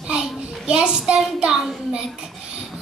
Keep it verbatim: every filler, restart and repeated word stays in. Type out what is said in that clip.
Hej, jestem Tomek.